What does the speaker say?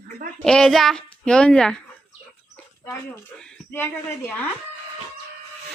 ए, जा घेऊन जा. प्रियांकाकडे द्या.